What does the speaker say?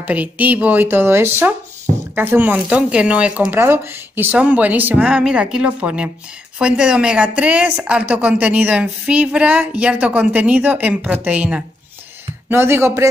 Aperitivo y todo eso, que hace un montón que no he comprado y son buenísimas. Ah, mira, aquí lo pone. Fuente de omega 3, alto contenido en fibra y alto contenido en proteína. No digo.